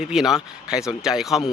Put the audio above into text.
พี่ๆเนาะใครสนใจข้อมูล